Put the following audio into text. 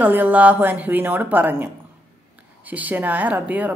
റളിയല്ലാഹു അൻഹുവിനോട് പറഞ്ഞു. ശിഷ്യനായ റബീ.